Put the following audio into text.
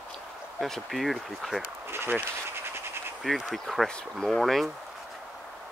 It's a beautifully crisp morning.